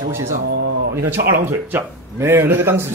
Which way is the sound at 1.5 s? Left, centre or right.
Right.